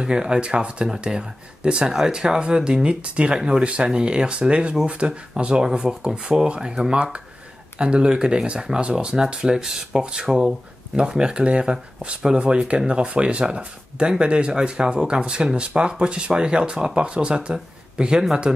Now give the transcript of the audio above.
Uitgaven te noteren. Dit zijn uitgaven die niet direct nodig zijn in je eerste levensbehoeften, maar zorgen voor comfort en gemak en de leuke dingen, zeg maar, zoals Netflix, sportschool, nog meer kleren of spullen voor je kinderen of voor jezelf. Denk bij deze uitgaven ook aan verschillende spaarpotjes waar je geld voor apart wil zetten. Begin met een